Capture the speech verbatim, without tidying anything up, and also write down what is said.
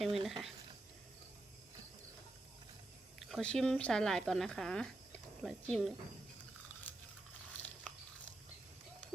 ช้มือนะคะ ขอชิมสาหร่ายก่อนนะคะ แล้วจิ้ม